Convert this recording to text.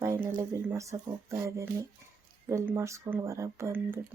Finally bill ಮಾಡ್ಸೋಕೆ ಹೋಗ್ತಾ ಇದ್ದೀನಿ. Bill ಮಾಡಿಸ್ಕೊಂಡು ಹೊರಗೆ ಬಂದ್ಬಿಟ್ಟು.